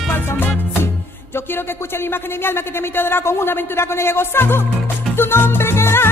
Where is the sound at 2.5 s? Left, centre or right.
Left.